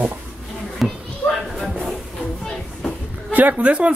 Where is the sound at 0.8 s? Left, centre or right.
Centre.